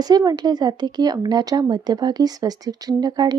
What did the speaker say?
असे म्हटले जाते की अंगणाच्या मध्यभागी स्वस्तिक चिन्ह काढले.